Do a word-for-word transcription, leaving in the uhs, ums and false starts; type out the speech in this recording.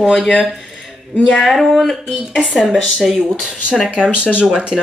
Hogy nyáron így eszembe se jut, se nekem, se Zsoltinak.